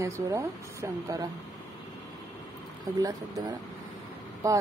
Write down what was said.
महेश्वरा शंकरा। अगला शब्द हमारा।